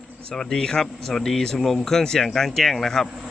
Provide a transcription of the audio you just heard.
สวัสดีครับ สวัสดีชมรมเครื่องเสียงกลางแจ้งนะครับ